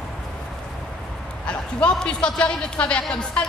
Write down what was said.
Alors, tu vois, en plus, quand tu arrives de travers comme ça,